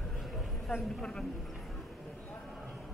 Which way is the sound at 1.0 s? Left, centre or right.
Centre.